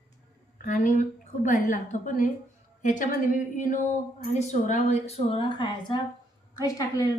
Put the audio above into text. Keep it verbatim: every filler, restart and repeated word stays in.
आणि खूप भारी लागतो पण हे. याच्यामध्ये मी इनो आणि सोरा व सोरा खायचा काहीच टाकलेलं.